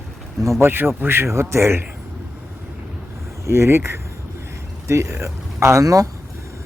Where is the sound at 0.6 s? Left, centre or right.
Right.